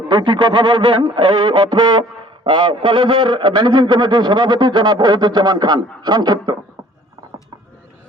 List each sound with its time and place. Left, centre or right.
0.1 s speech: right
2.4 s a man's voice: right